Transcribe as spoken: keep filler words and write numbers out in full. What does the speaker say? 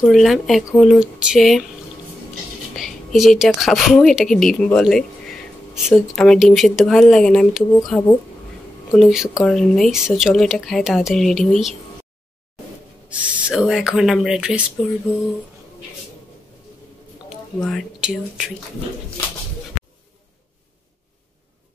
করলাম। এখন হচ্ছে এই যে এটা খাবো, এটাকে ডিম বলে। সো আমার ডিম সেদ্ধ ভালো লাগে না, আমি তবুও খাবো, কোনো কিছু করার নেই। সো চলো এটা খাই, তাড়াতাড়ি রেডি হই। সো এখন আমরা ড্রেস পরবো। One two three.